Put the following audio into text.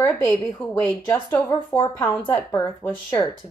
A baby who weighed just over 4 pounds at birth was sure to